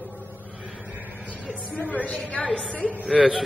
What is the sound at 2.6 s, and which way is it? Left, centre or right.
Speech, left.